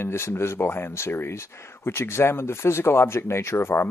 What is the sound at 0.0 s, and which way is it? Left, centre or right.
Speech, left.